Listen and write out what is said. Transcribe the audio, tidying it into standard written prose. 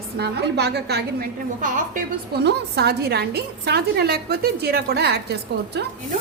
Oil బాగా కాగిన వెంటనే ఒక half table spoon సాజీరా అండి. సాజీరా లేకపోతే జీరా కూడా యాడ్ చేసుకోవచ్చు. నేను